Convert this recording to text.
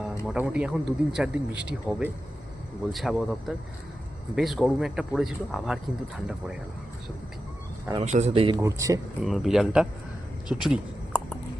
মোটামুটি এখন দুদিন 4 দিন বৃষ্টি হবে বলছে আবহাওয়া দপ্তর। বেশ গরমে একটা পড়েছিল, আবার কিন্তু ঠান্ডা পড়ে গেল সত্যি। আর আমার সাথে সাথে এই যে ঘুরছে বিড়ালটা চুচুড়ি।